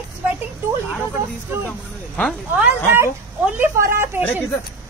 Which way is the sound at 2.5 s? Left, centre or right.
Right.